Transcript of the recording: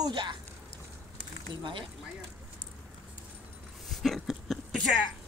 Dạ. Máy. Dạ.